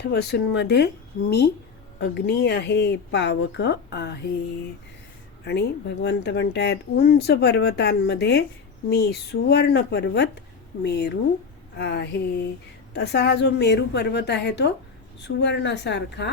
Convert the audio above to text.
वसूंमध्ये मी अग्नी आहे, पावक आहे. आणि भगवंत म्हणतायत, उंच पर्वतांमध्ये मी सुवर्ण पर्वत मेरू आहे. तसा हा जो मेरू पर्वत आहे तो सुवर्णासारखा.